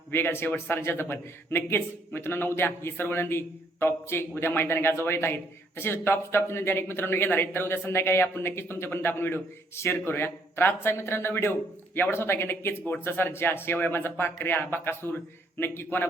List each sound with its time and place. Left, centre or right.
0.1 s a man's voice: left